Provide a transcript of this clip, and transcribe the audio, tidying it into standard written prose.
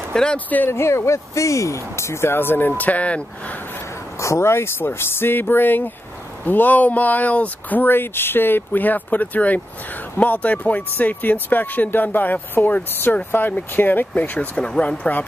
And I'm standing here with the 2010 Chrysler Sebring. Low miles, great shape. We have put it through a multi-point safety inspection done by a Ford certified mechanic. Make sure it's going to run properly.